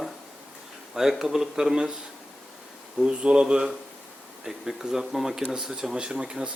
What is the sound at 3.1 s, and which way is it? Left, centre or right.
Speech, centre.